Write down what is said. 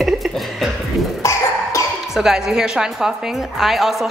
So guys, you hear Shine coughing. I also